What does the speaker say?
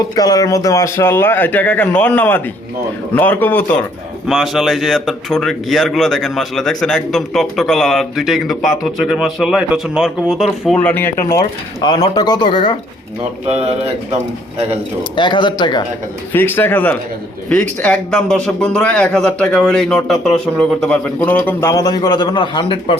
কালারের মধ্যে মাশাআল্লাহ। এটা কাকা নর না মাদি? নর কবুতর মাশাআল্লাহ। এই যে এত ঠোঁটের গিয়ার গুলো দেখেন মাশাআল্লাহ, দেখছেন একদম টকটকা লাল, আর দুইটাই কিন্তু পাথর চোখের মাশাআল্লাহ। এটা হচ্ছে নর কবুতর, ফুল রানিং একটা নর। আর নরটা কত কাকা? নটটা একদম 1000 টাকা। 1000 টাকা। 1000। ফিক্সড 1000। 1000 টাকা। ফিক্সড একদম। দর্শক বন্ধুরা, 1000 টাকা হলে এই নটটা আপনারা সংগ্রহ করতে পারবেন, কোনো রকম দামাদামি করা যাবে না, 100।